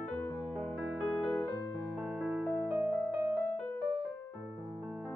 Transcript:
(no speech)